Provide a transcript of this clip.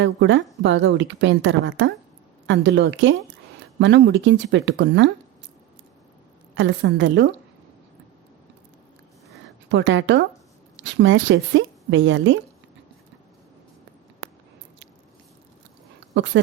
కూడా బాగా ఉడికిపోయిన తర్వాత అందులోకి మనం ఉడికించి పెట్టుకున్న అలసందలు, పొటాటో స్మాష్ చేసి వేయాలి. ఒకసారి.